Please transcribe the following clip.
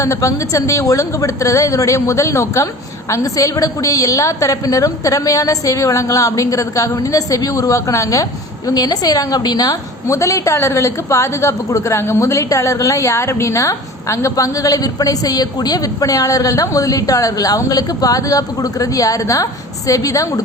அந்த பங்குச்சந்தையை ஒழுங்குபடுத்துறது இதனுடைய முதல் நோக்கம். அங்கு செயல்படக்கூடிய எல்லா தரப்பினரும் திறமையான சேவை வழங்கலாம் அப்படிங்கிறதுக்காக வேண்டி இந்த செபி உருவாக்குனாங்க. இவங்க என்ன செய்யறாங்க அப்படின்னா முதலீட்டாளர்களுக்கு பாதுகாப்பு கொடுக்குறாங்க. முதலீட்டாளர்கள்லாம் யார் அப்படின்னா அங்க பங்குகளை விற்பனை செய்யக்கூடிய விற்பனையாளர்கள் தான் முதலீட்டாளர்கள். அவங்களுக்கு பாதுகாப்பு கொடுக்கறது யாரு தான்? செபி தான்.